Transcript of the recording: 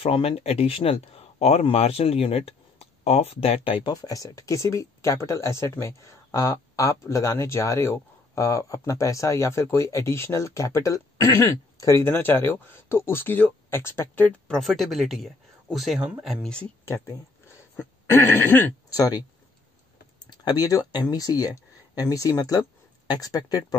From an additional or marginal unit of that type of asset. किसी भी capital asset में आप लगाने जा रहे हो अपना पैसा या फिर कोई एडिशनल कैपिटल खरीदना चाह रहे हो, तो उसकी जो एक्सपेक्टेड प्रॉफिटेबिलिटी है उसे हम MEC कहते हैं। सॉरी, अब ये जो MEC है, MEC मतलब एक्सपेक्टेड।